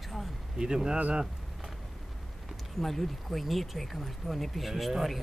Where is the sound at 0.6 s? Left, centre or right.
Right.